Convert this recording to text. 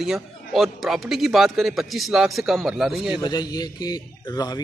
और प्रॉपर्टी की बात करें, 25 लाख से कम मरला नहीं है। वजह ये कि रावी।